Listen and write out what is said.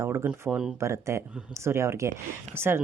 ಹುಡುಗನ ಫೋನ್ ಬರುತ್ತೆ ಸೂರ್ಯ ಅವ್ರಿಗೆ, ಸರ್.